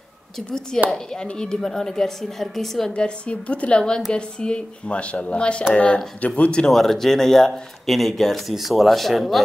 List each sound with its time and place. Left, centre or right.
0.8 s speech: centre
2.9 s speech: left
6.7 s speech: centre